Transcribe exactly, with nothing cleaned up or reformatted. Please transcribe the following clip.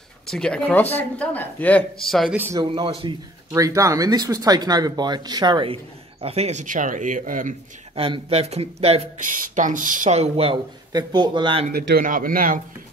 To get across. Yeah, they hadn't done it. Yeah, so this is all nicely redone. I mean, this was taken over by a charity. I think it's a charity, um, and they've com- they've done so well. They've bought the land and they're doing it up, and now